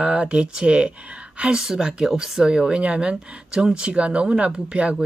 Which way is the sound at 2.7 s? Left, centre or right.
Right.